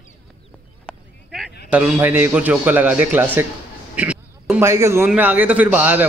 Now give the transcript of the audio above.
तरुण भाई ने एक और चौका लगा दिया, क्लासिक। तरुण भाई के जोन में आ गए तो फिर बाहर है।